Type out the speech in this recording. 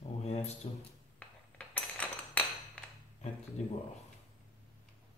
O resto é tudo igual.